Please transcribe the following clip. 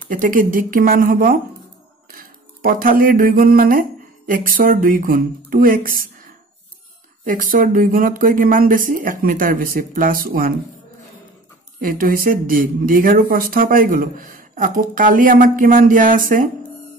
এতেকে দীঘ কিমান হ'ব? পথালিৰ দুই গুণ মানে এক্সৰ দুই গুণ, 2x। এক্সৰ দুই গুণতকৈ কিমান বেছি? 1 মিটাৰ বেছি, +1। এইটো হৈছে দীঘ। দীঘ আৰু প্ৰস্থ পাই গ'লো। আকৌ কালি আমাক কিমান দিয়া আছে?